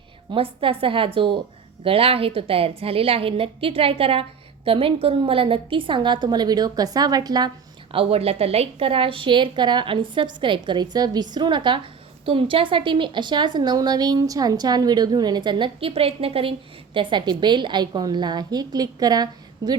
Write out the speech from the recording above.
मस्त असा हा जो गळा आहे तो तयार झालेला आहे. नक्की ट्राय करा. कमेंट करून मला नक्की सांगा तुम्हाला व्हिडिओ कसा वाटला. आवडला तर लाईक करा, शेअर करा आणि सबस्क्राईब करायचं विसरू नका. तुमच्यासाठी मी अशाच नवनवीन छान छान व्हिडिओ घेऊन येण्याचा नक्की प्रयत्न करीन. त्यासाठी बेल आयकॉनलाही क्लिक करा. व्हिडिओ.